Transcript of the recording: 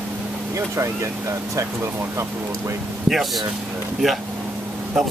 You're going to try and get Tech a little more comfortable with Wake. Yes. Yeah. That was.